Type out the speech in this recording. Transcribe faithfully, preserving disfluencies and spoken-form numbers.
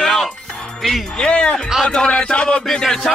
Out. Yeah, I told that chopper bitch that chopper.